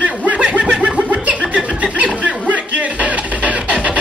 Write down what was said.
Get wicked. Get wicked.